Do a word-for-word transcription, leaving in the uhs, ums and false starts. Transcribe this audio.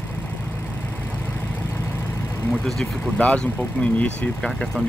Com muitas dificuldades, um pouco no início, por causa da questão de